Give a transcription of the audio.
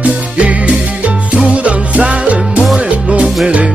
Y su danza de moreno.